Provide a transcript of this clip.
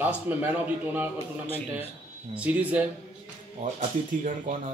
Last में man of the tournament है, series है। और अतिथिगण कौन?